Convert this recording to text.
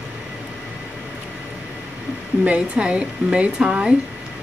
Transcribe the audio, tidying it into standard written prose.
Mei Tai.